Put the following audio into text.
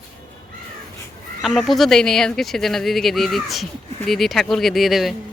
আমরা পুজো দেই নাই আজকে, সেজন্য দিদিকে দিয়ে দিচ্ছি, দিদি ঠাকুরকে দিয়ে দেবে।